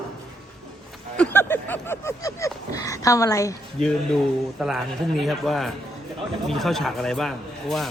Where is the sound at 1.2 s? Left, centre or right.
Centre.